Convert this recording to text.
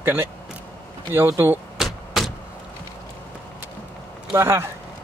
Ne joutuu vähän.